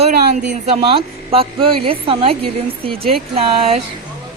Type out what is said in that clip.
Öğrendiğin zaman bak böyle sana gülümseyecekler.